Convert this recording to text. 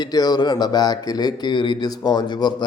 Seat cover കണ്ട ബാക്കിൽ കീറിയിട്ട് സ്പോഞ്ച് പുറത്ത്.